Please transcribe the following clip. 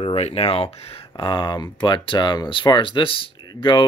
Right now. But as far as this goes,